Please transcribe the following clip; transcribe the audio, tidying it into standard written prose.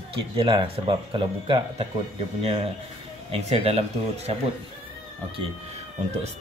Sikit je lah, sebab kalau buka takut dia punya engsel dalam tu tercabut. Okey, untuk